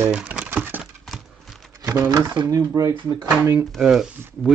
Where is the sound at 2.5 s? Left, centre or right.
Right.